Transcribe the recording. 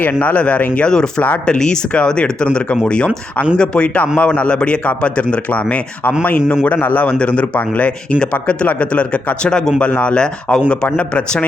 என்னால் வேற எங்கேயாவது ஒரு ஃப்ளாட்டை லீஸுக்காவது எடுத்திருந்திருக்க முடியும். அங்கே போயிட்டு அம்மாவை நல்லபடியாக காப்பாற்றிருந்துருக்கலாமே, அம்மா இன்னும் கூட நல்லா வந்து இருந்திருப்பாங்களே. இங்கே பக்கத்தில் அக்கத்தில் இருக்க கச்சடா கும்பல்னால அவங்க பண்ண பிரச்சனை.